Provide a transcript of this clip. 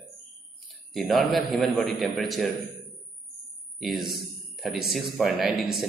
The normal human body temperature is 36.9 degrees.